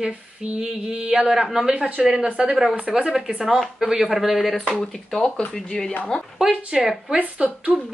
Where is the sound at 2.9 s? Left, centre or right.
Centre.